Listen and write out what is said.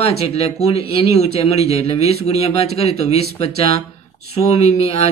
5 એટલે કુલ એની ઊંચાઈ મળી જાય. એટલે 20 ગુણ્યા 5 કરી તો 20 50 100 મીમી. આ.